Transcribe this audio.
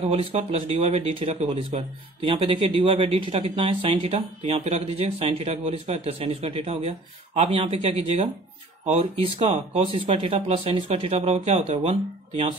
Whole square plus dy by d theta के whole square. तो यहाँ पे देखिए dy by d theta कितना है, साइन थीटा, तो यहाँ पे रख दीजिए साइन थीटा के होल स्क्वायर, तो sine square theta हो गया। आप यहाँ पे क्या कीजिएगा, और इसका cos square theta plus sine square theta बराबर क्या होता है 1, तो यहाँ से।